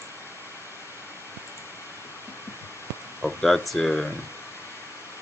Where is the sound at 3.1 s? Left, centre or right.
Centre.